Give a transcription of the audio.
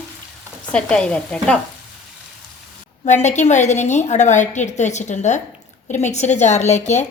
സെറ്റായി വരട്ടെ കേട്ടോ. വെണ്ടയ്ക്കും വഴുതനങ്ങയും അവിടെ വഴറ്റിയെടുത്ത് വെച്ചിട്ടുണ്ട്. ഒരു മിക്സിയുടെ ജാറിലേക്ക്.